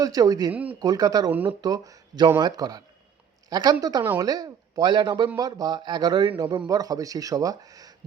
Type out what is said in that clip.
চলছে ওই দিন কলকাতার অন্যত্র জমায়েত করার। একান্ত তা না হলে 1 নভেম্বর বা 11ই নভেম্বর হবে সেই সভা।